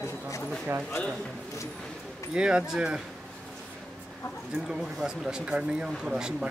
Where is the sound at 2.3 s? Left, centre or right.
Centre.